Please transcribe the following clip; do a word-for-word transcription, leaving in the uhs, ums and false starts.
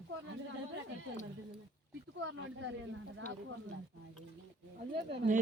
పిత్తు కూరలు వండుతారు ఏంటంటారు ఆ కూరలు.